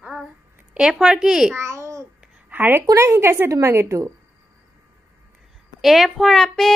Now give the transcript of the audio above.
A for কি? হাৰে কোনে শিকাইছে তোমাক এইটো? A for apple.